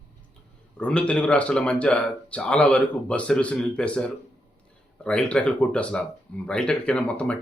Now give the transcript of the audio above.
రెండు తెలుగు రాష్ట్రాల మధ్య చాలా వరకు బస్ సర్వీసులు నిలిపేశారు. రైలు ట్రాక్లు కొట్టు, అసలు రైలు ట్రాక్ కింద మొత్తం.